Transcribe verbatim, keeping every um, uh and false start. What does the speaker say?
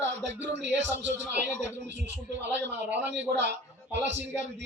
దగ్గరుండి ఏ సమస్య వచ్చినా ఆయనే దగ్గరుండి చూసుకుంటూ, అలాగే మన రమణని కూడా పల్లా సీని గారిని.